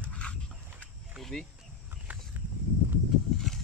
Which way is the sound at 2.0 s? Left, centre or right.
Right.